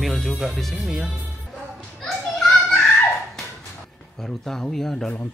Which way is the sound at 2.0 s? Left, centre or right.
Centre.